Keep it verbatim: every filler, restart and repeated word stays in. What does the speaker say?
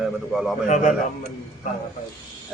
อมันถูกหล่อหลอมมาอย่างนั้นแหละ ถ้าแวดล้อมมันพาไป